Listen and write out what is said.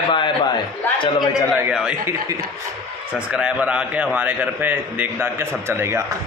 Bye bye. चलो भाई चला गया भाई। सब्सक्राइबर आके हमारे घर पे देख दाख के सब चले गया।